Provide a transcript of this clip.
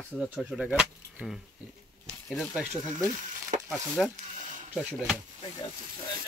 5600 টাকা। এটার প্রাইসটা থাকবে 5600 টাকা।